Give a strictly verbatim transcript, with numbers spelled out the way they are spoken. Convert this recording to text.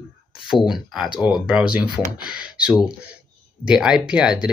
phone at all, browsing phone. So the I P address.